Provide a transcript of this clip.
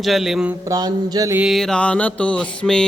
ಅಂಜಲಿಂ ಪ್ರಾಂಜಲಿರಾನತೋಸ್ಮಿ.